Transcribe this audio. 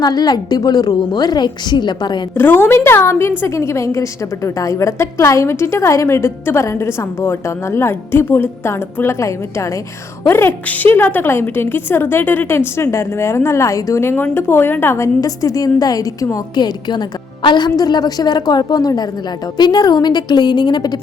നല്ല അടിപൊളി റൂം, ഒരു രക്ഷയില്ല പറയാൻ. റൂമിന്റെ ആംബിയൻസ് ഒക്കെ എനിക്ക് ഭയങ്കര ഇഷ്ടപ്പെട്ടു കേട്ടോ. ഇവിടുത്തെ ക്ലൈമറ്റിന്റെ കാര്യം എടുത്ത് പറയേണ്ട ഒരു സംഭവം കേട്ടോ. നല്ല അടിപൊളി തണുപ്പുള്ള ക്ലൈമറ്റ് ആണ്, ഒരു രക്ഷയില്ലാത്ത ക്ലൈമറ്റ്. എനിക്ക് ചെറുതായിട്ടൊരു ടെൻഷൻ ഉണ്ടായിരുന്നു, വേറെ നല്ല ഐദൂനെയും കൊണ്ട് പോയോണ്ട് അവന്റെ സ്ഥിതി എന്തായിരിക്കും, ഓക്കെ ആയിരിക്കും എന്നൊക്കെ. അൽഹംദുലില്ലാ, പക്ഷെ വേറെ കുഴപ്പമൊന്നും ഉണ്ടായിരുന്നില്ല കേട്ടോ. പിന്നെ റൂമിന്റെ ക്ലീനിങ്ങിനെ പറ്റി